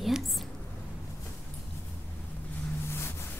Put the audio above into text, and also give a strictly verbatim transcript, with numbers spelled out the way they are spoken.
Yes.